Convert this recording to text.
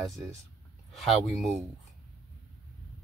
How we move.